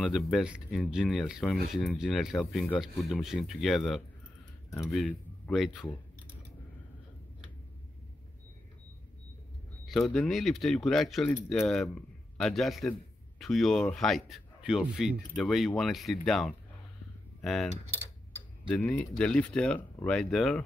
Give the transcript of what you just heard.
One of the best engineers, sewing machine engineers, helping us put the machine together, and we're grateful. So the knee lifter, you could actually adjust it to your height, to your feet, the way you want to sit down. And the lifter right there.